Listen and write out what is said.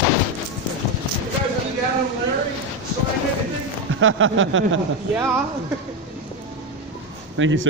You guys need Adam Larry sign anything? Yeah. Thank you, sir.